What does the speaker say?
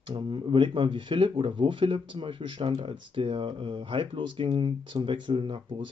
Überlegt mal, wie Philipp oder wo Philipp zum Beispiel stand, als der Hype losging zum Wechsel nach Borussia.